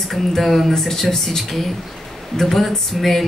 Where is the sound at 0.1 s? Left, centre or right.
Centre.